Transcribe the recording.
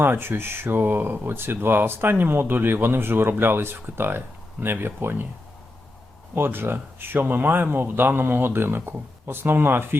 Зазначу, що оці два останні модулі, вони вже вироблялись в Китаї, не в Японії. Отже, що ми маємо в даному годиннику? Основна